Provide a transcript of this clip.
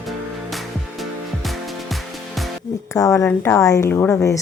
మీకు కావాలంటే ఆయిల్ కూడా.